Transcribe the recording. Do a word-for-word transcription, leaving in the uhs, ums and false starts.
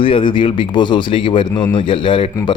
പുതിയ അതിഥികൾ big boss ഹൗസിലേക്ക് വരുന്നുവെന്ന് ലാലേട്ടൻ.